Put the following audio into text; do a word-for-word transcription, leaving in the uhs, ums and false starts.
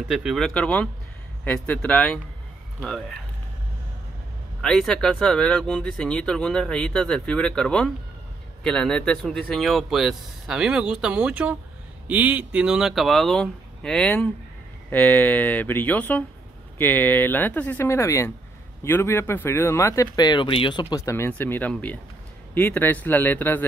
De fibra de carbón. Este trae, a ver, ahí se alcanza a ver algún diseñito, algunas rayitas del fibra de carbón, que la neta es un diseño, pues a mí me gusta mucho. Y tiene un acabado en eh, brilloso, que la neta sí se mira bien. Yo lo hubiera preferido en mate, pero brilloso pues también se miran bien. Y traes las letras de